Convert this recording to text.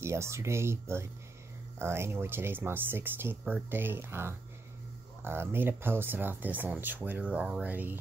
Yesterday, but anyway, today's my 16th birthday. I made a post about this on Twitter already.